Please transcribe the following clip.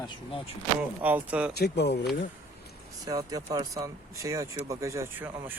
Şuradan açıyor. O alta Çek baba burayı da. Seat yaparsan şeyi açıyor, bagajı açıyor ama.